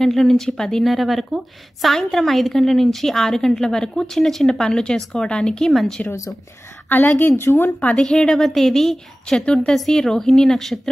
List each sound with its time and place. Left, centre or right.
0.0 s a woman's voice: centre
6.0 s speech: left
6.9 s speech: left
8.0 s a woman's voice: centre